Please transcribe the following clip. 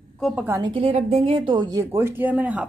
को पकाने के लिए रख देंगे। तो ये गोश्त लिया मैंने हाफ।